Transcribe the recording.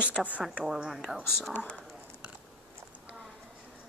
Just a front door window, so.